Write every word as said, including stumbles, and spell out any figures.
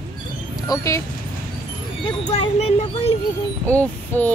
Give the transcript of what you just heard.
Okay. देखो guys, मैं इतना पानी पी गई। ओफो।